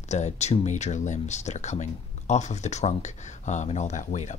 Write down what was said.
the two major limbs that are coming off of the trunk and all that weight up.